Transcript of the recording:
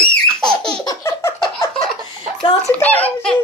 Salça kalmamış.